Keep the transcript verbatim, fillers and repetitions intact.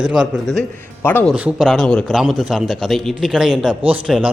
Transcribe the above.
எதிர்பார்ப்பு இருந்தது. படம் ஒரு சூப்பரான ஒரு கிராமத்து சார்ந்த கதை. இட்லி கடை என்ற போஸ்டர் எல்லாரும்.